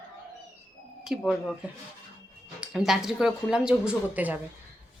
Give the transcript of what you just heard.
কি বলবো ওকে, আমি তাড়াতাড়ি করে খুললাম যে হুসো করতে যাবে।